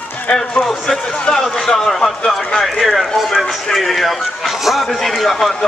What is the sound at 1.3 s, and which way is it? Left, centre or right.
Speech, left.